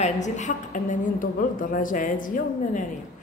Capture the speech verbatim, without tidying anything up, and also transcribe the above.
عندي الحق انني ندوبل دراجة عادية ولا نارية.